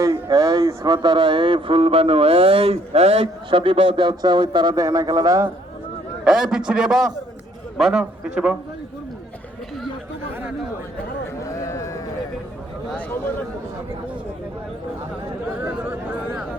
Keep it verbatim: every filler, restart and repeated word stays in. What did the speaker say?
এই ইসমতারা, এই ফুলবানু, এই এই সবই বল দেওয়া ওই তারা দেখে না খেলাটা। এই পিছিয়ে রে বা বানো পিছিয়ে বা।